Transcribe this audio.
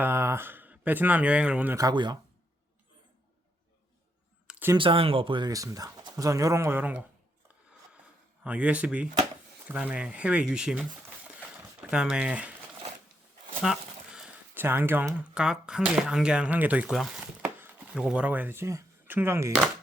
자, 베트남 여행을 오늘 가고요. 짐 싸는 거 보여드리겠습니다. 우선 요런 거, USB, 그 다음에 해외 유심, 그 다음에 제 안경 깍 한 개, 안경 한 개 더 있고요. 요거 뭐라고 해야 되지? 충전기.